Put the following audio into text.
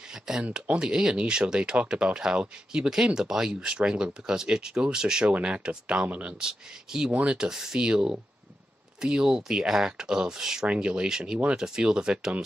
And on the A&E show, they talked about how he became the Bayou Strangler because it goes to show an act of dominance. He wanted to feel the act of strangulation. He wanted to feel the victim's